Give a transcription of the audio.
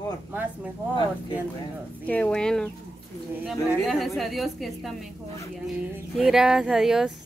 Más mejor, siento yo. Sí. Qué bueno. Sí. Damos gracias a Dios que está mejor ya. Sí, gracias a Dios.